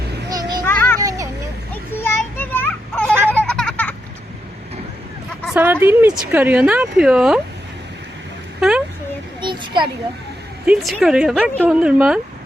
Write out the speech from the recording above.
İki yerde de. Sana dil mi çıkarıyor? Ne yapıyor? Ha? Dil çıkarıyor. Dil çıkarıyor. Bak dondurma.